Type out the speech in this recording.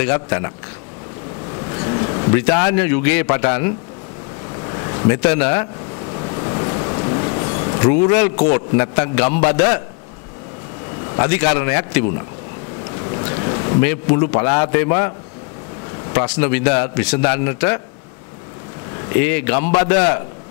වැදගත් තැනක්. බ්‍රිතාන්‍ය යුගයේ පටන් මෙතන රූරල් කෝට් නැත්තම් ගම්බද අධිකරණයක් තිබුණා. මේ මුළු පළාතේම ප්‍රශ්න විසඳන්නට ඒ ගම්බද.